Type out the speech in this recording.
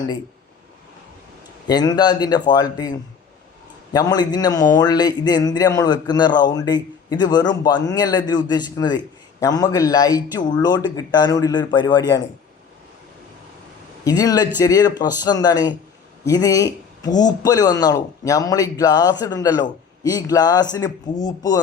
എന്താ ഇതിന്റെ ഫാൾട്ട്? നമ്മൾ ഇതിന്റെ മുകളിൽ ഇത് എന്തിനാ നമ്മൾ വെക്കുന്ന റൗണ്ട്? ഇത് വെറും ഭംഗിയല്ല ഇതിൽ ഉദ്ദേശിക്കുന്നത്. നമുക്ക് ലൈറ്റ് ഉള്ളോട്ട് കിട്ടാനൂടിയുള്ളൊരു പരിപാടിയാണ്. ഇതിലുള്ള ചെറിയൊരു പ്രശ്നം എന്താണ്? ഇത് പൂപ്പൽ വന്നാലും നമ്മൾ ഈ ഗ്ലാസ് ഇടുണ്ടല്ലോ, ഈ ഗ്ലാസ്സിന് പൂപ്പ്.